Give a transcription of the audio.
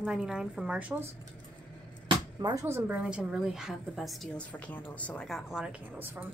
$99 from Marshall's. Marshall's in Burlington really have the best deals for candles, so I got a lot of candles from